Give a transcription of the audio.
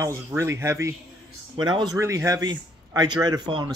I was really heavy, I dreaded falling